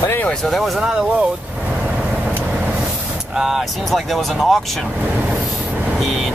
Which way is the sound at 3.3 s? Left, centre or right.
Centre.